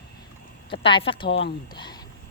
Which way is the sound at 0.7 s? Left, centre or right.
Centre.